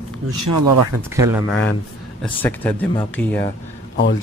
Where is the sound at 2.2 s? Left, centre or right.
Centre.